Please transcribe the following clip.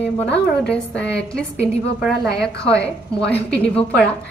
বনাওঁ আৰু dress at least পিন্ধিব পৰা লায়ক হয়, মই পিন্ধিব পৰা।